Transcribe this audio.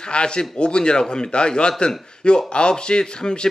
45분이라고 합니다. 여하튼 요 9시